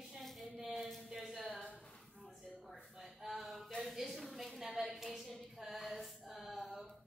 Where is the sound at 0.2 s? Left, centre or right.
Centre.